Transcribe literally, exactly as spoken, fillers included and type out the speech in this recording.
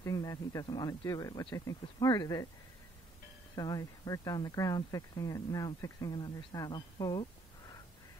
That he doesn't want to do it, which I think was part of it. So I worked on the ground fixing it, and now I'm fixing another saddle. Oh.